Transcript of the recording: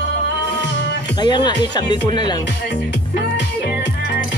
Kaya nga, isabi ko na lang.